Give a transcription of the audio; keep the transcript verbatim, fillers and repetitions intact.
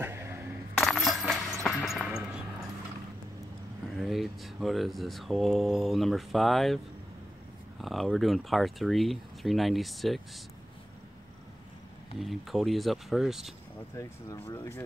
All right, what is this? Hole number five. Uh, we're doing par three, three ninety-six. And Cody is up first. All it takes is a really good